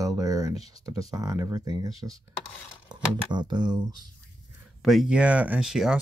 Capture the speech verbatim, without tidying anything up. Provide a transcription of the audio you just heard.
Color and it's just the design, everything is just cool about those. But yeah, and she also